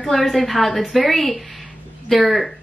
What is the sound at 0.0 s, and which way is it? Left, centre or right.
A woman's voice, centre.